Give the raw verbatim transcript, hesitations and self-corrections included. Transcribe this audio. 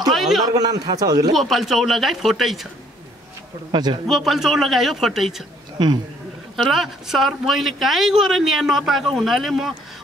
अहिले हवलदारको नाम थाहा छ हजुरलाई? गोपाल चौलागाई फोटै छ। हजुर, गोपाल चौलागाई हो, फोटै छ। र सर मैले कहीँ गएर न्याय नपाएको हुनाले म।